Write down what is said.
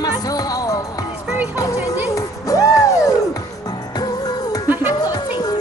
It's very hot doing this. I have got a seat.